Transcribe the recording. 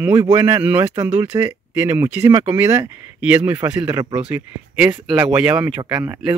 Muy buena, no es tan dulce, tiene muchísima comida y es muy fácil de reproducir. Es la guayaba michoacana. Les